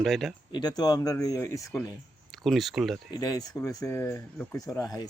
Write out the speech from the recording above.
এটা? এটা তো আমরা স্কুলে। কোন স্কুলটাতে? এটা স্কুল হচ্ছে লক্ষ্মীছড়া হাই।